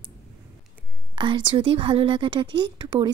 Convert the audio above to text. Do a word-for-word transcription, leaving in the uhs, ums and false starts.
আর যদি ভালো লাগাটাকে একটু।